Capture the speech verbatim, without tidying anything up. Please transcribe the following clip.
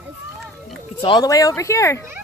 It's all the way over here.